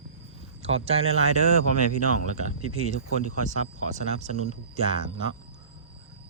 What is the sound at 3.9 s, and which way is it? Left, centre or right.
Speech, right.